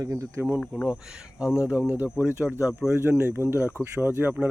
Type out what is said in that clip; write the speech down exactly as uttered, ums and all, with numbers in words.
কিন্তু তেমন কোনো আপনাদের আপনাদের পরিচর্যার প্রয়োজন নেই বন্ধুরা। খুব সহজেই আপনারা।